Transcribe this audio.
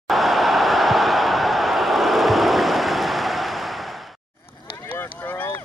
Good work, girls.